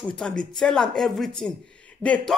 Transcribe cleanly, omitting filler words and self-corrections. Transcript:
With am, dey tell am everything. Dey talk.